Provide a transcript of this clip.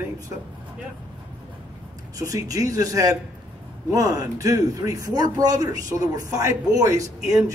Name stuff? Yeah. So see, Jesus had 1, 2, 3, 4 brothers. So there were 5 boys in